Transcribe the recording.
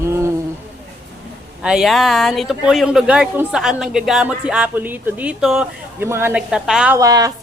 Ayan, ito po yung lugar kung saan nanggagamot si Apolito dito, yung mga nagtatawas.